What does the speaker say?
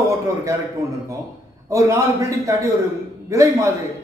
ஓட்டுற ஒரு கேரக்டர் ஒன்று இருக்கும். ஒரு 4 பில்டிங் தாண்டி ஒரு விலை மாதிரி.